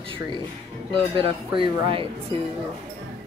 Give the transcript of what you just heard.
Tree. A little bit of free ride to.